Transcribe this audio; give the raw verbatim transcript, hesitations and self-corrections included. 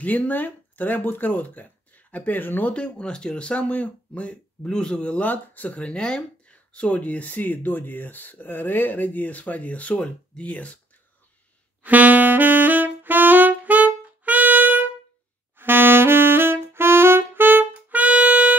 Длинная, вторая будет короткая. Опять же, ноты у нас те же самые. Мы блюзовый лад сохраняем. Соль диез, си, до диез, ре, ре диез, фа диез, соль диез.